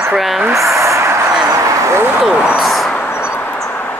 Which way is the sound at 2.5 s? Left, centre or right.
Centre.